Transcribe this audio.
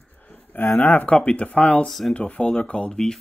And I have copied the files into a folder called v.